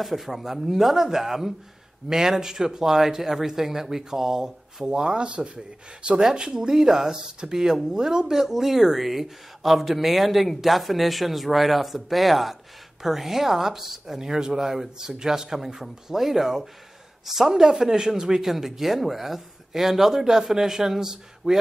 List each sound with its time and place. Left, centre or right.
0.0 s speech: centre
4.8 s speech: right